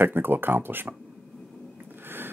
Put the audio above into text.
Technical accomplishment.